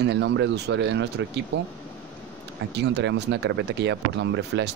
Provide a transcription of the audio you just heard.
En el nombre de usuario de nuestro equipo. Aquí encontraremos una carpeta que lleva por nombre Flash.